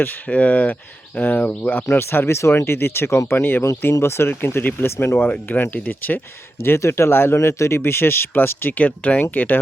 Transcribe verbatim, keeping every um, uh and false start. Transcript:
আপনার service warranty দিচ্ছে company এবং তিন বছরের কিন্তু রিপ্লেসমেন্ট গ্যারান্টি দিচ্ছে। যেহেতু এটা লাইলনের তৈরি বিশেষ প্লাস্টিকের ট্যাঙ্ক, এটা।